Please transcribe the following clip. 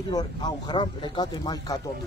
Au hram legat de Maica Domnului.